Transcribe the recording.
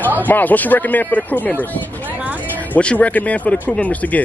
Miles, what you recommend for the crew members? Huh? What you recommend for the crew members to get?